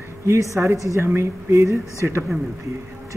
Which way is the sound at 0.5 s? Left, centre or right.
Right.